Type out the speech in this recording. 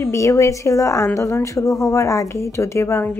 বিয়ে হয়েছিল আন্দোলন শুরু হওয়ার আগে, যদিও বা আমি।